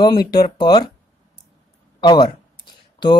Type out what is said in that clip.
Kilometre પર અવર. તો